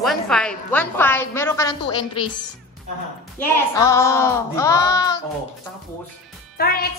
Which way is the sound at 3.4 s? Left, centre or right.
Centre.